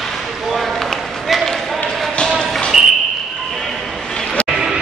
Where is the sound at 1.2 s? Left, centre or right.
Centre.